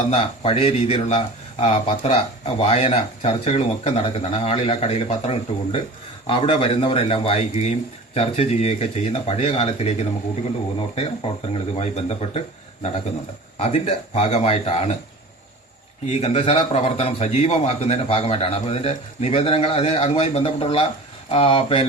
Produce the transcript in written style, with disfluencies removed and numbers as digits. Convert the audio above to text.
പഴയ രീതിയിലുള്ള പത്ര വായന ചർച്ചകളുമൊക്കെ നടക്കുന്നതാണ്. ആളില്ലാ കടയിൽ പത്രം ഇട്ടുകൊണ്ട് അവിടെ വരുന്നവരെല്ലാം വായിക്കുകയും ചർച്ച ചെയ്യുകയൊക്കെ ചെയ്യുന്ന പഴയ കാലത്തിലേക്ക് നമ്മൾ കൂട്ടിക്കൊണ്ടു പോകുന്ന ഒട്ടേറെ പ്രവർത്തനങ്ങൾ ഇതുമായി ബന്ധപ്പെട്ട് നടക്കുന്നുണ്ട്. അതിന്റെ ഭാഗമായിട്ടാണ് ഈ ഗ്രന്ഥശാല പ്രവർത്തനം സജീവമാക്കുന്നതിന്റെ ഭാഗമായിട്ടാണ്. അപ്പോൾ അതിന്റെ നിവേദനങ്ങൾ, അതുമായി ബന്ധപ്പെട്ടുള്ള പിന്നെ.